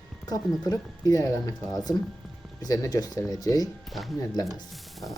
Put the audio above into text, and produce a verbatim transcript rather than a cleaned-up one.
Kapını kırıp ilerlemek lazım. Bize ne gösterileceği tahmin edilemez.